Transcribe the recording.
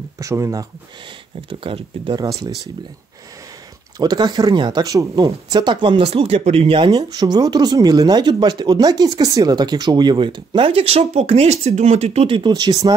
Пішов він нахуй. Як то кажуть, підарас лисий, блядь. Отака херня. Так що, ну, це так вам на слух для порівняння, щоб ви от розуміли. Навіть от бачите, одна кінська сила, так якщо уявити. Навіть якщо по книжці думати тут і тут 16.